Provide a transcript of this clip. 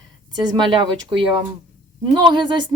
Це з малявочкою я вам ноги.